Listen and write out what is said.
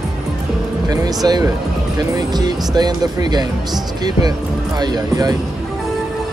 Can we save it? Can we stay in the free games? Keep it. Ay, ay, ay.